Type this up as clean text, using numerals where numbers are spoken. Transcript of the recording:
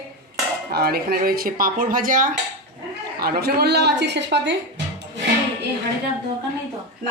আর এখানে রয়েছে পাঁপড় ভাজা, আর রসগোল্লা আছে শেষ পাতে। এই হাঁড়িটার দরকার নেই তো? না।